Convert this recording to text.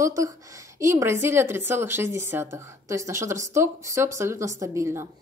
И Бразилия 3,6. То есть на Shutterstock все абсолютно стабильно.